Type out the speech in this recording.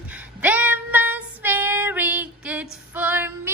That was very good for me.